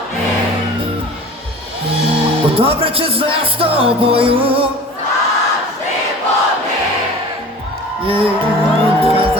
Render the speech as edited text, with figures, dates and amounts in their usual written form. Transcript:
Бо добре чи зле з тобою. Завжди.